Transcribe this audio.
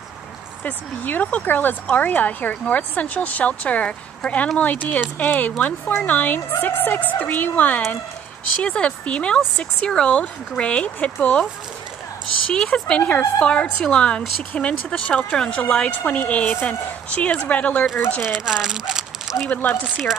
This beautiful girl is Aria here at North Central Shelter. Her animal ID is A1496631. She is a female 6-year-old gray pit bull. She has been here far too long. She came into the shelter on July 28th and she is red alert urgent. We would love to see her.